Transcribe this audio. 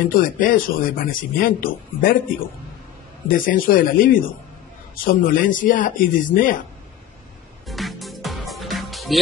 De peso, desvanecimiento, vértigo, descenso de la libido, somnolencia y disnea.